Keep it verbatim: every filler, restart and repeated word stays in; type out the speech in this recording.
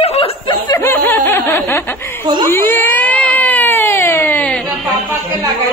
ইয়ে। পাপাকে।